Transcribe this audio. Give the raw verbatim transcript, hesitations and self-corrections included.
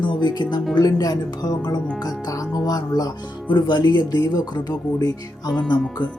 നോവിക്കുന്ന മുള്ളിന്റെ അനുഭവങ്ങളുമൊക്കെ താങ്ങുവാനുള്ള ഒരു വലിയ ദൈവകൃപ കൂടി അവൻ നമുക്ക്.